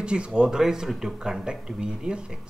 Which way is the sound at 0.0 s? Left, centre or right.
Centre.